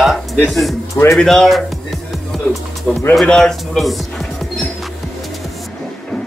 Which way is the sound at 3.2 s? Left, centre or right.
Centre.